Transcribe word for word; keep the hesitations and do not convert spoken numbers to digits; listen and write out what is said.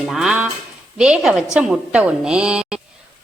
வேக வச்ச முட்டை ஒன்று.